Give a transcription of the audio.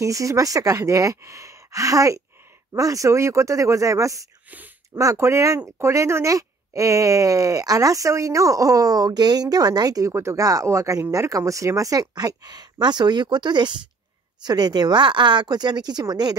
禁止しましたからね。はい。まあ、そういうことでございます。まあ、これのね、争いの原因ではないということがお分かりになるかもしれません。はい。まあ、そういうことです。それでは、こちらの記事もね、